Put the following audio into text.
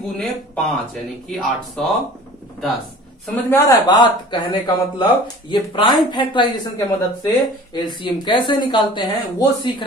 गुने 5 यानी कि 810। समझ में आ रहा है बात? कहने का मतलब ये प्राइम फैक्टराइजेशन के मदद से एलसीएम कैसे निकालते हैं वो सीख।